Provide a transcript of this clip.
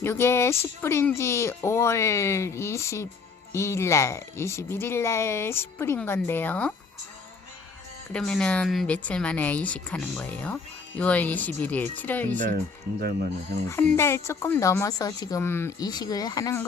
요게 씨 뿌린 지 5월 22일 날, 21일 날 씨 뿌린 건데요. 그러면은 며칠 만에 이식하는 거예요? 6월 21일, 7월 20, 한 달 만에 하는 한 달 조금 넘어서 지금 이식을 하는.